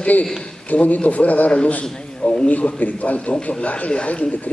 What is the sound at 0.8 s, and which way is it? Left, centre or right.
A man's voice, left.